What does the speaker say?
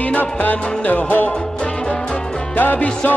Og pandehår. Da vi så.